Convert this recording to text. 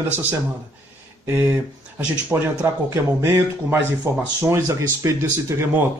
Essa semana. A gente pode entrar a qualquer momento com mais informações a respeito desse terremoto.